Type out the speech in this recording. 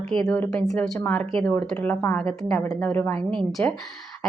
ചെയ്ത് ഒരു പെൻസിൽ വെച്ച് മാർക്ക് ചെയ്ത് കൊടുത്തിട്ടുള്ള ഭാഗത്തിന്റെ അവിടുന്ന് ഒരു 1 ഇഞ്ച്.